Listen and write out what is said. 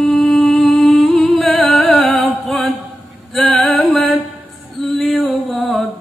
ما قدمت لغد.